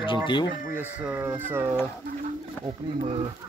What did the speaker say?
Argintiu. Trebuie să oprim.